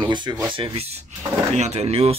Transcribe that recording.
Resevwa sèvis kliyantèl nou yo.